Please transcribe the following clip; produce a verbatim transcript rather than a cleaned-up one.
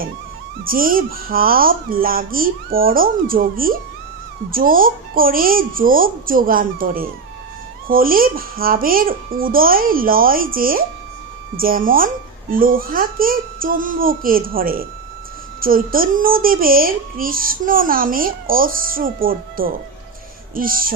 যে ভাব লাগি পরম যোগী, যোগ করে যোগ যোগান্তরে, হলে ভাবের উদয় লয় যে, যেমন লোহাকে চুম্বকে ধরে। চৈতন্যদেবের কৃষ্ণ নামে অশ্রু পড়ত। ঈশ্বর।